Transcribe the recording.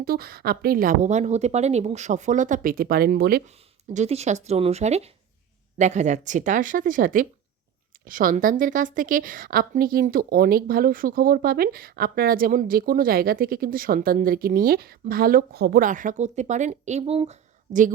আপনি লাভবান হতে পারেন এবং সফলতা পেতে পারেন বলে জ্যোতিষশাস্ত্র অনুসারে দেখা যাচ্ছে। তার সাথে সাথে সন্তানদের কাছ থেকে আপনি কিন্তু অনেক ভালো সুখবর পাবেন। আপনারা যেমন যে কোনো জায়গা থেকে কিন্তু সন্তানদেরকে নিয়ে ভালো খবর আশা করতে পারেন এবং যে।